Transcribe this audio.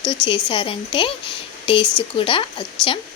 చేశారంటే టేస్ట్ కూడా అచ్చం.